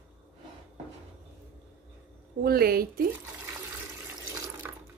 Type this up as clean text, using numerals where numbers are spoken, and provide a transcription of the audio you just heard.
O leite.